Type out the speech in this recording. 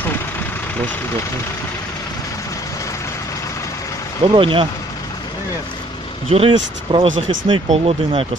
Прошу, дякую. Доброго дня. Привіт. Юрист, правозахисник Павло Дейнеко.